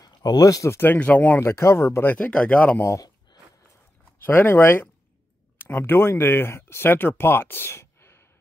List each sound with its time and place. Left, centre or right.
0.0 s speech: left
0.8 s speech: left
1.4 s speech: left
2.1 s speech: left
4.2 s speech: left